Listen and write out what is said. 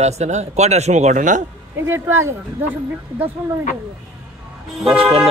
আছে না? কয়টার সময় ঘটনা? এই যে একটু আগে 10-15 মিনিট। 10-15।